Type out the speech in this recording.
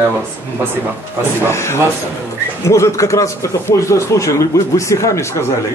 Вас. Спасибо. Спасибо. Вас. Может, как раз это пользуясь случаем, вы стихами сказали.